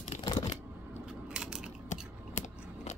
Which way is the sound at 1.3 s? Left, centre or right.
Centre.